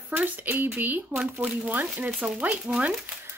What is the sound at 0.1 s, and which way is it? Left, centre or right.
A woman's voice, right.